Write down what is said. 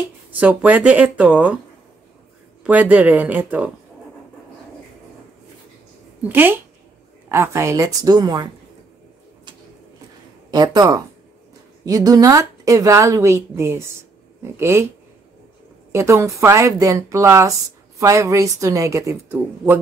So, pwede ito, pwede rin ito. Okay? Okay, let's do more. Ito. You do not evaluate this. Okay? Itong 5 then plus 5 raised to negative 2. Huwag